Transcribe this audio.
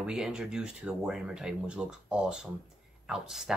We get introduced to the Warhammer Titan, which looks awesome. Outstanding.